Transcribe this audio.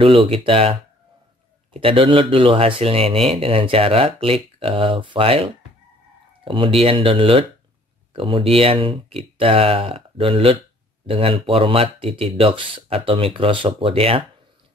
Dulu kita download dulu hasilnya ini dengan cara klik file, kemudian download, kemudian kita download dengan format .docx atau Microsoft Word ya.